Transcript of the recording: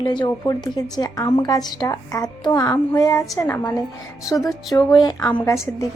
যে ওপর দিকে যে আম গাছটা, এত আম হয়ে আছে না, মানে শুধু চোখ ওই আম গাছের দিকে।